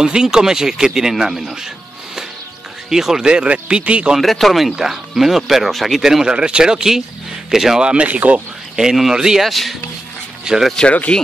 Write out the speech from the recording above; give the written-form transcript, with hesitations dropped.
Con 5 meses que tienen nada menos. Hijos de Red Pity con Red Tormenta. Menudos perros. Aquí tenemos al Red Cherokee, que se nos va a México en unos días. Es el Red Cherokee.